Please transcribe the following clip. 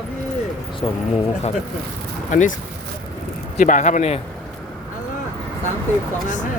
ส้มหมูครับ อันนี้ กี่บาทครับอันนี้ อันละ30 2 อัน